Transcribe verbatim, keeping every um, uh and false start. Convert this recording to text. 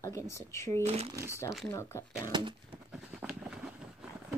against a tree and stuff, and they'll cut down.